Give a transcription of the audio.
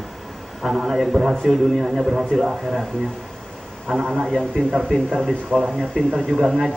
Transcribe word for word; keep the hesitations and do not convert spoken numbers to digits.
Anak-anak yang berhasil dunianya, berhasil akhiratnya. Anak-anak yang pintar-pintar di sekolahnya, pintar juga ngaji.